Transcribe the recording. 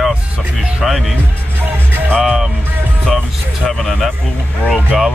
Hours since I finished training. So I'm just having an apple, Royal Gala.